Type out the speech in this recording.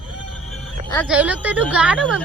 આ જઈ તો એટલું ગાડું.